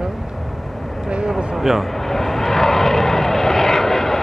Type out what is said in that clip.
2 euro. Ja.